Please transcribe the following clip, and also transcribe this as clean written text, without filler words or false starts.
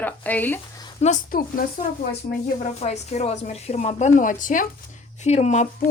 L. Наступне 48 європейський розмір, фірма Беноті, фірма.